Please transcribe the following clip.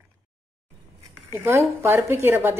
இப்போ பருப்பு கீரை.